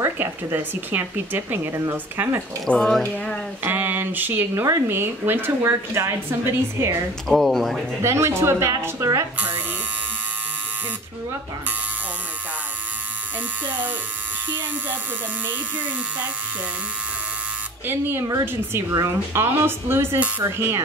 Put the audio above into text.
Work after this. You can't be dipping it in those chemicals. Oh, yeah. And she ignored me, went to work, dyed somebody's hair. Oh my. Then went to a bachelorette party and threw up on it. Oh my God. And so she ends up with a major infection in the emergency room, almost loses her hand.